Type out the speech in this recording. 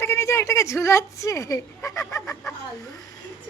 একটাকে নিচে একটাকে ঝুলাচ্ছে।